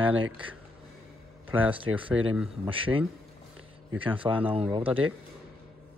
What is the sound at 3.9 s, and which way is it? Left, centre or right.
Speech, right.